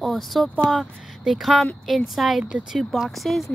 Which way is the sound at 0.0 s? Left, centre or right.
Centre.